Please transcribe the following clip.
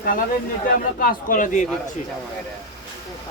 কালারের নিচে আমরা কাজ করা দিয়ে দিচ্ছি।